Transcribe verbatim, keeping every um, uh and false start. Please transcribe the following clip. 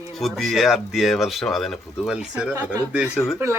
പുതിയ അധ്യായ വർഷം, അതന്നെ പുതുവത്സരം, അതാണ് ഉദ്ദേശിച്ചത്.